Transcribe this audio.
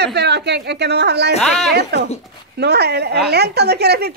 Pero es que no vas a hablar en secreto. No, el lento no quiere decir.